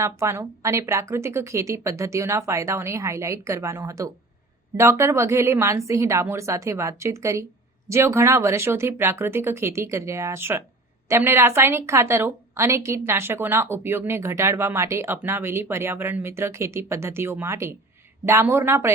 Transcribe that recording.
આપવાનો અને પ્રાકૃતિક ખેતી પદ્ધતિઓના ફાયદાઓને હાઇલાઇટ કરવાનો હતો. ડોક્ટર બઘેલે માનસિંહ ડામોર સાથે વાતચીત કરી, જેઓ ઘણા વર્ષોથી પ્રાકૃતિક ખેતી કરી રહ્યા છે. તેમણે રાસાયણિક ખાતરો અને કીટનાશકોના ઉપયોગને ઘટાડવા માટે અપનાવેલી પર્યાવરણ મિત્ર ખેતી પદ્ધતિઓ માટે ડામોરના.